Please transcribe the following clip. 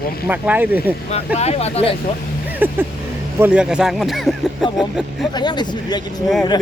มักไล่ดิ มากหลายว่าตอนไหนสด บ่เหลือกระซังมัน ครับผมมันก็ยังได้ซื้อเบียร์กิน เออ